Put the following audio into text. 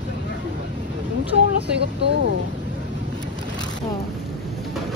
엄청 올랐어, 이것도.